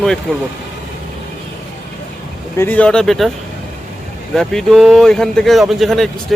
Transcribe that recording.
Wait করবো, বেরিয়ে যাওয়াটা বেটার। র্যাপিডো এখান থেকে আমি যেখানে স্টে